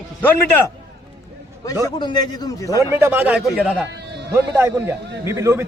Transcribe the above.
2 मिनिटं. पैसे कुठून द्यायचे तुमचे? 2 मिनिटं माझं ऐकून घ्या दादा, 2 मिनिटं ऐकून घ्या. मी बी लोभी.